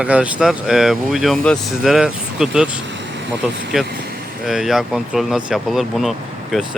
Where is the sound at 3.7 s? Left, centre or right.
Centre.